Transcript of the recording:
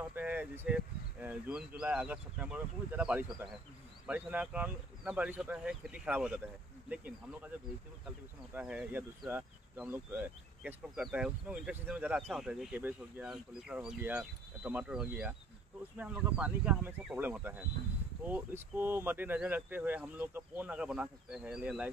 होता है जैसे जून, जुलाई, अगस्त, सितंबर में बहुत ज़्यादा बारिश होता है। बारिश होने के कारण इतना बारिश होता है, खेती खराब हो जाता है। लेकिन हम लोग का जो वेजिटेबल कल्टीवेशन होता है या दूसरा जो हम लोग कैश क्रॉप करता है, उसमें विंटर सीजन में ज़्यादा अच्छा होता है। जैसे कैबेज हो गया, कॉलीफ्लावर हो गया, या टमाटर हो गया, तो उसमें हम लोग का पानी का हमेशा प्रॉब्लम होता है। तो इसको मद्देनज़र रखते हुए हम लोग का पोन अगर बना सकते हैं या लाइफ।